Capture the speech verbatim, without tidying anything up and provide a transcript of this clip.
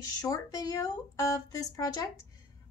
Short video of this project.